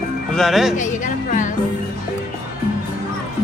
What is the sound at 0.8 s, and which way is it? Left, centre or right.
Music, left.